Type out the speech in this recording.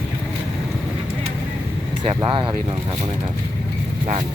แซ่บหลายครับพี่น้องครับนะครับ ร้าน